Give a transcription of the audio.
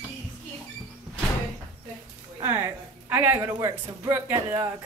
All right, I gotta go to work, so Brooke gotta